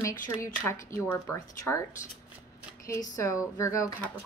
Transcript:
Make sure you check your birth chart. Okay, so Virgo, Capricorn.